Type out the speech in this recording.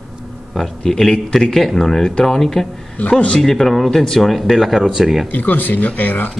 Parti elettriche, non elettroniche. Consigli per la manutenzione della carrozzeria. Il consiglio era